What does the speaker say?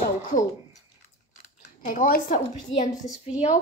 So cool. Okay guys, that will be the end of this video.